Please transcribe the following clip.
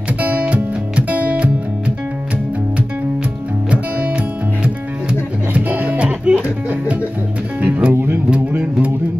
Keep rolling, rolling, rolling.